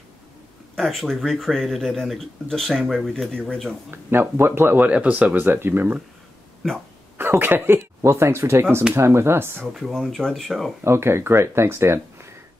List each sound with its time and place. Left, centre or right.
0.7 s speech: centre
3.9 s speech: right
4.8 s speech: right
7.2 s speech: right
8.0 s speech: right
9.8 s speech: centre
10.8 s speech: right